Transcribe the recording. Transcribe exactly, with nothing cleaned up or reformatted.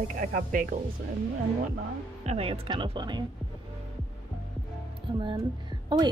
Like I got bagels and, and whatnot. I think it's kind of funny. And then, oh wait,